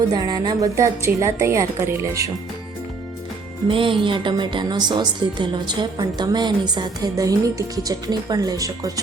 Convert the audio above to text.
દાણાના બધા જ ચીલા તૈયાર કરી લેશું. મેં અહીંયા ટમેટાનો સોસ લીધેલો છે, પણ તમે એની સાથે દહીંની તીખી ચટણી પણ લઈ શકો છો.